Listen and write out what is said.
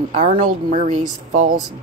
Arnold Murray's false